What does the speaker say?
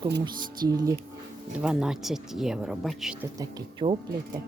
Тому стилі 12 євро. Бачите, такий теплий, такий.